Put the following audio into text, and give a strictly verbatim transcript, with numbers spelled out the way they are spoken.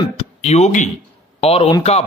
योगी और उनका।